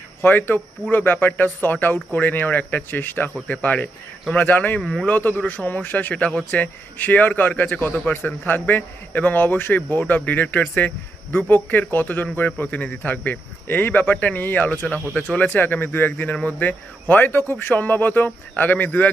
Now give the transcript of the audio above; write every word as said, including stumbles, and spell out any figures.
হয়তো পুরো ব্যাপারটা সর্ট আউট করে নেওয়ার একটা চেষ্টা হতে পারে। তোমরা জানোই মূলত দুটো সমস্যা, সেটা হচ্ছে শেয়ার কার কাছে কত পার্সেন্ট থাকবে এবং অবশ্যই বোর্ড অফ ডিরেক্টরসে দুপক্ষের কতজন করে প্রতিনিধি থাকবে। এই ব্যাপারটা নিয়েই আলোচনা হতে চলেছে আগামী দু একদিনের মধ্যে। হয়তো খুব সম্ভবত আগামী দু এক।